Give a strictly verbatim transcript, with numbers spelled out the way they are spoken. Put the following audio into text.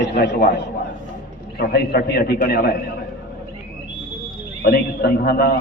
गायकवाड चढाईसाठी या ठिकाणी आलाय. अनेक संघांना.